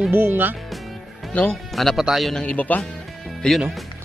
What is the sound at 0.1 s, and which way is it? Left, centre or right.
Speech, right.